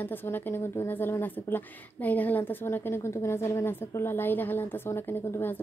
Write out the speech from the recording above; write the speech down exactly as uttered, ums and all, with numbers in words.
আনতা সুবহানাকা ইন্নী কুনতু মিনাজ জালিমিন। আস্তাগফিরুল্লাহ। লা ইলাহা ইল্লা আনতা সুবহানাকা ইন্নী কুনতু মিনাজ জালিমিন। আস্তাগফিরুল্লাহ। লা ইলাহা ইল্লা আনতা সুবহানাকা ইন্নী কুনতু মিনাজ।